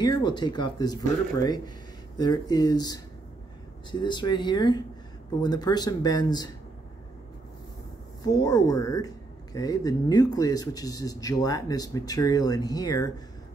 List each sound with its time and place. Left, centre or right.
0.0 s speech: centre
2.1 s speech: centre
4.0 s speech: centre
8.2 s speech: centre